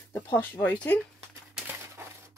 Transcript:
The posh writing.